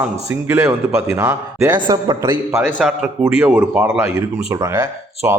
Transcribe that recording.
சிங்கிளே வந்து பார்த்தீங்கன்னா தேசப்பற்றை பறைசாற்றக்கூடிய ஒரு பாடலாக இருக்கும்னு சொல்கிறாங்க. ஸோ.